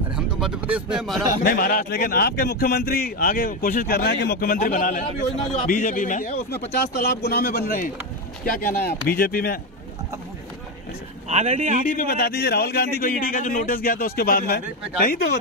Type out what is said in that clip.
अरे हम तो मध्य प्रदेश में, महाराष्ट्र नहीं महाराष्ट्र, लेकिन आपके मुख्यमंत्री आगे कोशिश कर रहे हैं कि मुख्यमंत्री बना लें। योजना जो बीजेपी में है उसमें 50 तालाब गुना में बन रहे हैं, क्या कहना है आप? बीजेपी में आदरणीय ईडी पे बता दीजिए, राहुल गांधी को ईडी का जो नोटिस गया था उसके बाद में कहीं तो।